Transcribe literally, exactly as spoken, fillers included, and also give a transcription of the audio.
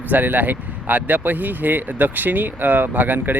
झालेलं आहे. अद्यापही हे दक्षिणी अ, भागांकडे.